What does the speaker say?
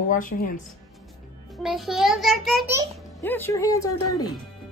Wash your hands. My hands are dirty? Yes, your hands are dirty.